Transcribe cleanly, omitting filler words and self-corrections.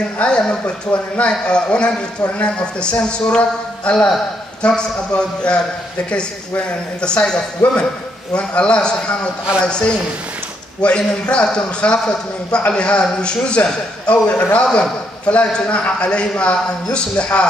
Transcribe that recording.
In ayah number 29, 129 of the same surah, Allah talks about the case when in the side of women, when Allah subhanahu wa ta'ala is saying, وَإِنِ امْرَأَةٌ خَافَتْ مِنْ بَعْلِهَا نُشُوزًا أَوْ إِعْرَاضًا فَلَا جُنَاحَ عَلَيْهِمَا أَنْ يُصْلِحَا.